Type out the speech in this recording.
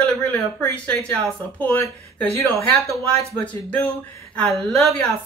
Really, really appreciate y'all support, because you don't have to watch, but you do. I love y'all.